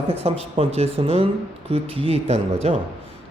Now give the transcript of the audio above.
430번째 수는 그 뒤에 있다는 거죠.